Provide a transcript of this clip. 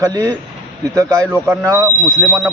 खाली तिथं काही लोकांना, मुस्लिमांना.